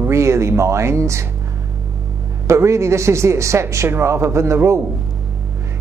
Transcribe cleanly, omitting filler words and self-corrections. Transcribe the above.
Really mind. But really this is the exception rather than the rule.